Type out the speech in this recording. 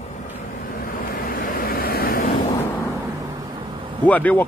Who are they working?